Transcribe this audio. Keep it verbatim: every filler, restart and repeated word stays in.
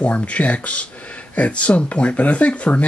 Form checks at some point. But I think for now,